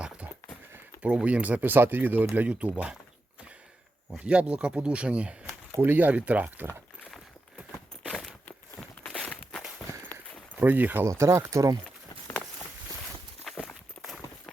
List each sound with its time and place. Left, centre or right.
1.0 s speech: right
4.3 s speech: centre
5.8 s speech: right
7.7 s a sound: centre
8.4 s a sound: left
9.1 s walk: centre
10.1 s walk: left
10.5 s speech: right
11.0 s speech: right
13.4 s walk: centre